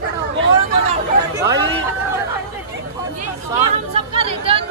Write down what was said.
ये हम सबका रिटर्न।